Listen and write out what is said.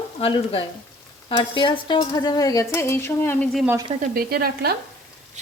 আলুর গায়ে। আর পেঁয়াজটাও ভাজা হয়ে গেছে। এই সময় আমি যে মশলাটা বেটে রাখলাম।